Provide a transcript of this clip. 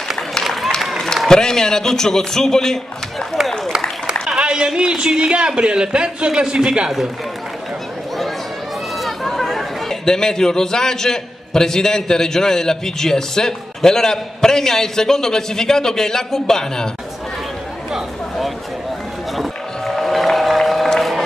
Premia Natuccio Cozzupoli. Agli amici di Gabriel, terzo classificato. Demetrio Rosace, presidente regionale della PGS. E allora premia il secondo classificato che è la Cubana.